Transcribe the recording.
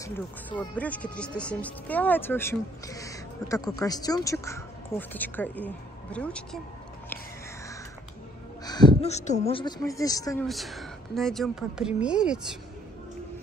Люкс. Вот брючки 375. В общем, вот такой костюмчик, кофточка и брючки. Ну что, может быть, мы здесь что-нибудь найдем попримерить.